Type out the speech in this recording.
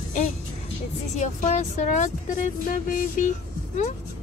Eh, this is your first road trip, baby. Hmm?